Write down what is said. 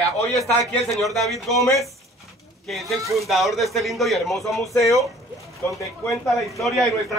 Hoy está aquí el señor David Gómez, que es el fundador de este lindo y hermoso museo, donde cuenta la historia de nuestra